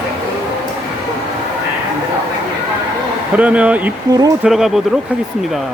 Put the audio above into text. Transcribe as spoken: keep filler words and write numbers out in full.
그러면 입구로 들어가 보도록 하겠습니다.